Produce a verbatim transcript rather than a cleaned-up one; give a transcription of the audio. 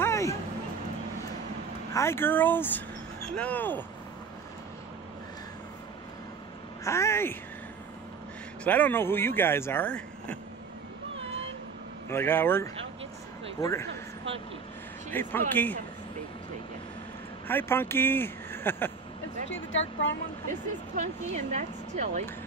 Hi. Hi, girls. Hello. Hi. So I don't know who you guys are. Like, uh, we're I'll get some food. We're Here comes Punky. She's Hey, Punky. Speak to you. Hi, Punky. Is she the dark brown one? This is Punky and that's Tilly.